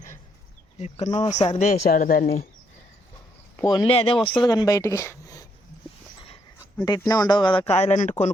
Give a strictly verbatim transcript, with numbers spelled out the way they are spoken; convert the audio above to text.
ఎక్కడనో సర్దేశాడు దాన్ని. పోన్లే, అదే వస్తుంది కానీ బయటికి. అంటే ఇట్నే ఉండవు కదా కాయలన్నిటి. కొను.